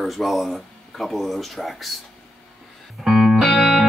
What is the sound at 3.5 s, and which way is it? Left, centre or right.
Music, centre.